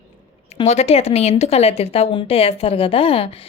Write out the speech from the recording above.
మొదటి అతను ఎందుకు అలా తిడతా ఉంటే వేస్తారు కదా.